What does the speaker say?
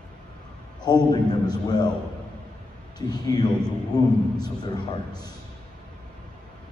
Holding them as well to heal the wounds of their hearts.